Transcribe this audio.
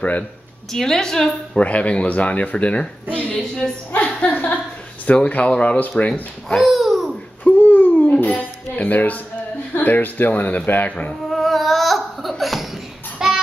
Bread. Delicious. We're having lasagna for dinner. Delicious. Still in Colorado Springs. Ooh. Ooh. And there's Dylan in the background.